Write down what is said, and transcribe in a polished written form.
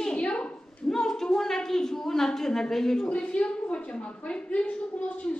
Nu știu, una aici, una tânără, dar eu Nu, grefierul nu v-a chemat, corect? Eu nici nu cunosc cine.